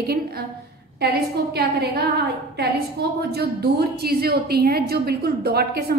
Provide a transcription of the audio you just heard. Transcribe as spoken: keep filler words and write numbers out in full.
लेकिन टेलीस्कोप क्या करेगा, टेलीस्कोप जो दूर चीजें होती हैं जो बिल्कुल डॉट के समान।